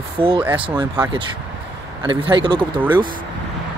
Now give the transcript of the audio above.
Full S-Line package. And if you take a look up at the roof,